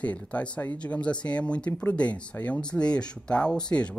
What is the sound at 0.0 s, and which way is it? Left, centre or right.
Speech, centre.